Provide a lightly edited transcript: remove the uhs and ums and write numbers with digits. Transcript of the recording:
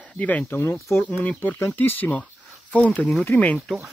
Diventa un'importantissima fonte di nutrimento.